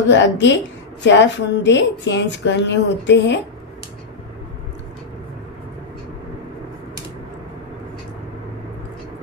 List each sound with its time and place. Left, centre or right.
0.1 s a woman's voice: left